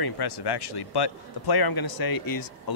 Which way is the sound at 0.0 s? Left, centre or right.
Left.